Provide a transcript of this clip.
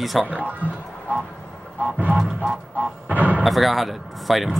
He's hard. I forgot how to fight him.